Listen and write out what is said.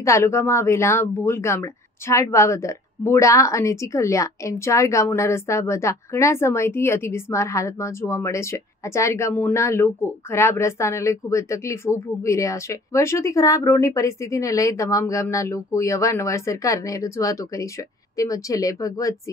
તાલુકામાં આવેલા ભોલ ગામડા, છાટવાવદર, બોડા અને ચીખલિયા એમ ચાર ગામોના રસ્તા બધા ઘણા સમયથી અતિ બિસ્માર હાલતમાં જોવા મળે છે. આ ચાર ગામોના લોકો ખરાબ રસ્તાને લઈ ખૂબ જ તકલીફો ભોગવી રહ્યા છે. વર્ષોથી ખરાબ રોડની પરિસ્થિતિને લઈ તમામ ગામના લોકોએ અવારનવાર સરકારને રજૂઆતો કરી છે. તેમજ છેલ્લે ભગવતસિંહ.